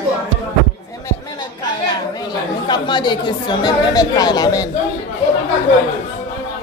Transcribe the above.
Men mèt kay la, men moun k ap mande kesyon, men mèt kay la, men.